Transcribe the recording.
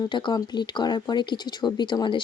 Complete করার পরে কিছু ছবি তোমাদের।